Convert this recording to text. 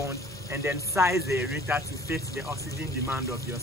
And then size the aerator to fit the oxygen demand of your